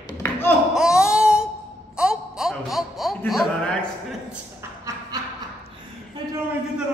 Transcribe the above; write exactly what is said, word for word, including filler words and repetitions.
Oh! Oh! Oh, oh, oh, oh, I did that on accident. I totally did that.